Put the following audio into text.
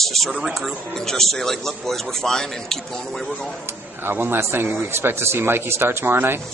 To sort of regroup and just say, like, look, boys, we're fine, and keep going the way we're going. One last thing, we expect to see Mikey start tomorrow night?